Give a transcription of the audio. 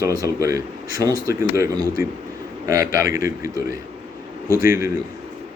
চলাচল করে, সমস্ত কিন্তু এখন হুতির টার্গেটের ভিতরে। হুতির।